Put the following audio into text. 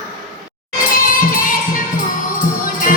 വേഷം.